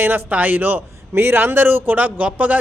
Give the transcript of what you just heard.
స్థాయిలో మీరందరూ కూడా గొప్పగా.